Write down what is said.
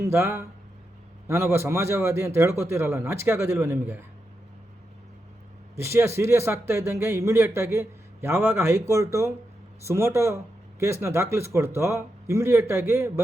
ನಾನೊಬ್ಬ ಸಮಾಜವಾದಿ ಅಂತ ಹೇಳ್ಕೊತೀರಲ್ಲ, ನಾಚಿಕೆ ಆಗೋದಿಲ್ವ ನಿಮಗೆ? ವಿಷಯ ಸೀರಿಯಸ್ ಆಗ್ತಾ ಇದ್ದಂಗೆ ಇಮಿಡಿಯೇಟಾಗಿ ಯಾವಾಗ high court suo motu ಕೇಸ್ನ ದಾಖಲಿಸ್ಕೊಳ್ತೋ ಇಮಿಡಿಯೇಟಾಗಿ.